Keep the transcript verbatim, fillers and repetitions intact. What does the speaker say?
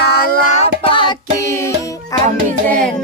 কালা পাখি আমি যেন।